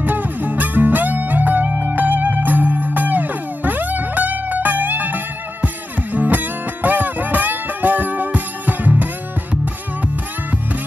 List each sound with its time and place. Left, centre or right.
0.0 s music: right